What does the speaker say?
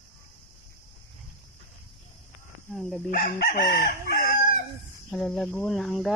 Ang gabihan ko. Malalago na ang.